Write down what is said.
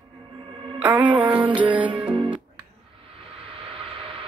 I'm wondering.